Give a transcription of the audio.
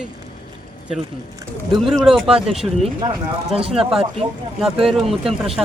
జరుగుతుంది. డుంబ్రిగూడ ఉపాధ్యక్షుడిని, జనసేన పార్టీ. నా పేరు ముత్యం ప్రసాద్.